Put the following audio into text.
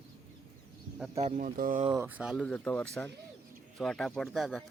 અત્યારમાં તો ચાલુ જ હતો વરસાદ, ચોટા પડતા હતા.